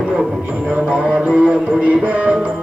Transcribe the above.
ಮೊಗ್ಗಿನ ಮಾಲೆಯ ಮುಡಿದ.